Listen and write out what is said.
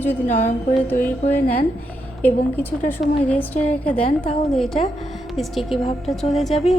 যদি নরম করে তৈরি করে নেন এবং কিছুটা সময় রেস্টে রেখে দেন, তাহলে এটা স্টিকি ভাবটা চলে যাবে।